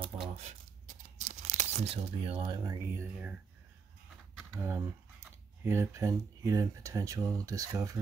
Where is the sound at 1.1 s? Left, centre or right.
Right; by 3.3 s centre.